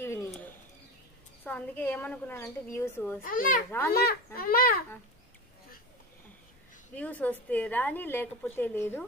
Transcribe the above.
Evening. So అందుకే ఏమనుకున్నానంటే views వస్తే రాని, వ్యూస్ వస్తే రాని, లేకపోతే లేదు.